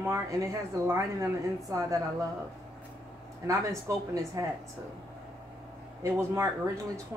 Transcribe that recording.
And it has the lining on the inside that I love. And I've been scoping this hat too. It was marked originally